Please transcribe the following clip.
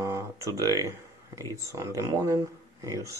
Today it's only morning. You